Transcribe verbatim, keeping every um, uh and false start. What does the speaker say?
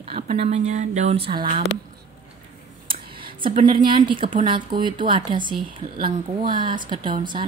Apa namanya, daun salam. Sebenarnya di kebun aku itu ada sih lengkuas, ke daun salam.